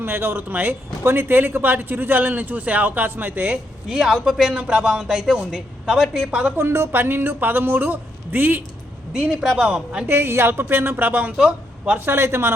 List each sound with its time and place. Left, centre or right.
0.0 s a man's voice: right
3.8 s a woman's voice: centre
6.0 s a woman's voice: centre
6.6 s a woman's voice: right
9.6 s speech: right
10.1 s a woman's voice: right
11.9 s a woman's voice: right